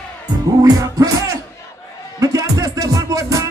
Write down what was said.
We are pray. Me can't test them one more time.